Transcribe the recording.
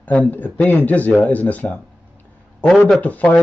And paying jizya is in Islam. Order to fight.